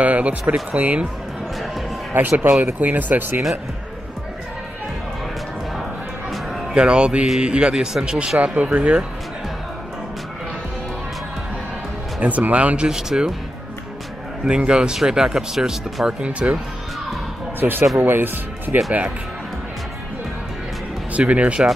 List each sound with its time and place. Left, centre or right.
0.0 s speech: right
2.1 s speech: right
6.7 s speech: centre
12.2 s speech: right
12.7 s speech: centre
14.6 s speech: centre
16.2 s speech: right
17.6 s speech: right
21.3 s speech: right